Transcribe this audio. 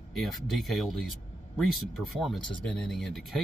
If DKLD's recent performance has been any indication,